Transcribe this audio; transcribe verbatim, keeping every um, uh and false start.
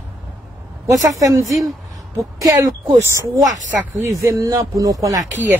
Kon sa fè m di l, pou kèlkeswa sa k rive m nan pou nou konn a kiyès.